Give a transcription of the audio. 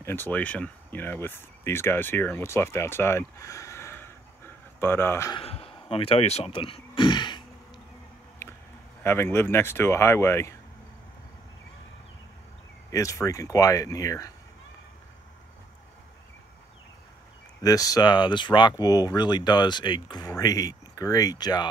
Insulation, you know, with these guys here and what's left outside. But let me tell you something. Having lived next to a highway, it's freaking quiet in here. This Rockwool really does a great, great job.